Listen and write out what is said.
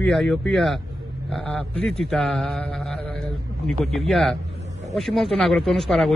Η οποία πλήττει τα νοικοκυριά όχι μόνο των αγροτών ως παραγωγή.